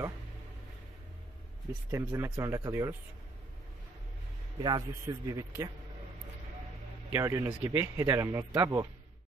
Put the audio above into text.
Biz temizlemek zorunda kalıyoruz. Biraz yüzsüz bir bitki. Gördüğünüz gibi Hedera'mız da bu.